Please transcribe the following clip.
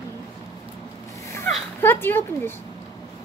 How do you open this?